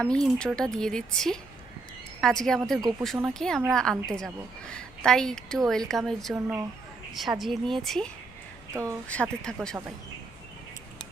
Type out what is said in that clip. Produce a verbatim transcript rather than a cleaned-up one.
আমি ইন্ট্রোটা দিয়ে দিচ্ছি। আজকে আমাদের গোপুসোনাকে আমরা আনতে যাব, তাই একটু ওয়েলকামের জন্য সাজিয়ে নিয়েছি। তো সাথে থাকো সবাই।